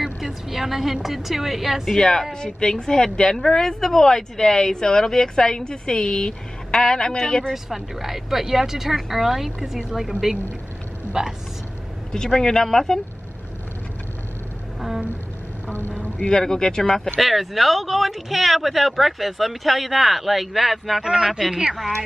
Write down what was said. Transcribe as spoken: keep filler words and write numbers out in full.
Because Fiona hinted to it yesterday. Yeah, she thinks Denver is the boy today, so it'll be exciting to see. And I'm gonna get Denver's fun to ride, but you have to turn early because he's like a big bus. Did you bring your nut muffin? Um, oh no. You gotta go get your muffin. There's no going to camp without breakfast, let me tell you that. Like, that's not gonna happen. You can't ride.